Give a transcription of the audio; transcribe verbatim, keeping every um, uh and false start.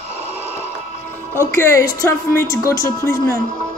Okay, it's time for me to go to the policeman.